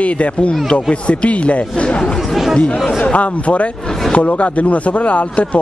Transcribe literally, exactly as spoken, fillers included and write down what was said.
Vede appunto queste pile di anfore collocate l'una sopra l'altra e poi.